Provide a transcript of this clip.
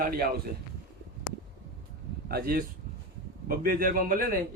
સાડી આવશે. આ જે 2000માં મળે ને.